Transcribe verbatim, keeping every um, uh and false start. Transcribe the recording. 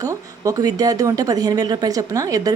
ఒక విద్యార్థి ఉంటే పదిహేను వేల రూపాయలు చొప్పున, ఇద్దరు.